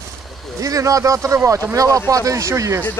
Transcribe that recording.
Или надо отрывать. У меня лопата еще есть.